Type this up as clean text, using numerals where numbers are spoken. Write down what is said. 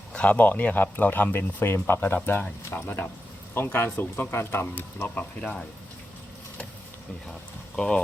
ขาเบาะเนี่ยครับเราทำเป็นเฟรมปรับระดับได้3ระดับ ต้องการสูงต้องการต่ำเราปรับให้ได้ นี่ครับ ก็